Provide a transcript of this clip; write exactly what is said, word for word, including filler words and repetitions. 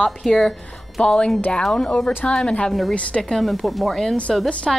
Here falling down over time and having to restick them and put more in. So this time